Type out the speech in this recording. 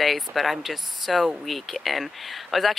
Days, but I'm just so weak, and I was actually